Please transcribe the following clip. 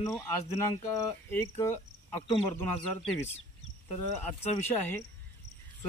आज दिनांक 1 ऑक्टोबर 2023. तर आजचा विषय आहे.